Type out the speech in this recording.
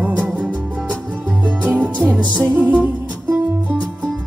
In Tennessee.